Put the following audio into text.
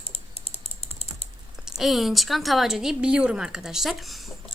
En yeni çıkan tabanca diye biliyorum arkadaşlar.